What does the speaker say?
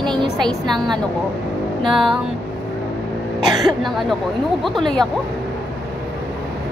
Yung size ng ano ko, ng ano ko. Inuubo tuloy ako.